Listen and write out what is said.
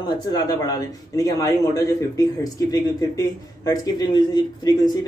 हद से ज़्यादा बढ़ा दें, यानी कि हमारी मोटर जो 50 हर्ट्ज़ की फ्रीक्वेंसी।